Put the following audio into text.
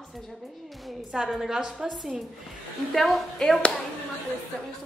Eu já beijei, sabe? É um negócio tipo assim. Então, eu caí numa pressão, eu sou